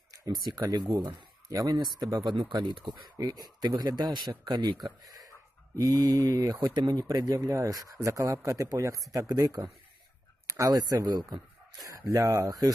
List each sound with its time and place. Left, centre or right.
0.1 s speech: right
3.8 s speech: right
6.7 s speech: right
7.1 s speech: right
9.3 s speech: right
10.4 s a sound: right
10.8 s speech: right